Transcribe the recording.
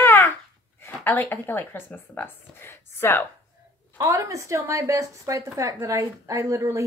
I think I like Christmas the best. So autumn is still my best, despite the fact that I literally